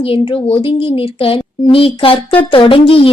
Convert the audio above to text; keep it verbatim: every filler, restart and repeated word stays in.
என்று ஒதுங்கி நிற்க நீ கற்கத் தொடங்கி.